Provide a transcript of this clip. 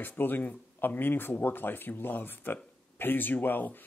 Building a meaningful work life you love that pays you well.